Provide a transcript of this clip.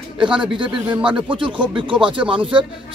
এখানে বিজেপির মেম্বার নিয়ে প্রচুর ক্ষোভ বিক্ষোভ আছে মানুষের।